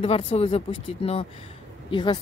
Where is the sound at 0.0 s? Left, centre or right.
Left.